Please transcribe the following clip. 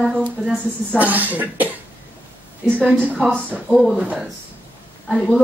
Level, but as a society, is going to cost all of us. And it will